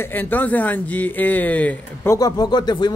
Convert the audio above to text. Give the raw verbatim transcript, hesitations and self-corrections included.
Entonces, Angie, eh, poco a poco te fuimos.